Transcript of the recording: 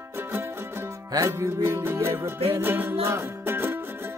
Have you really ever been in love?